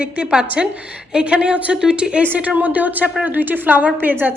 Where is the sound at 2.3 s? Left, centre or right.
Right.